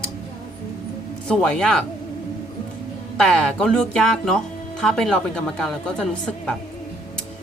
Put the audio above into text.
สวยอะ แต่ก็เลือกยากเนาะถ้าเป็นเราเป็นกรรมการเราก็จะรู้สึกแบบ